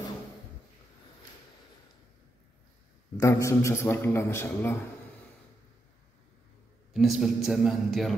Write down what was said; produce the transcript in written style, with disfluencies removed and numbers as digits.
الدار مفرمشه تبارك الله ما شاء الله. بالنسبة للثمن ديال.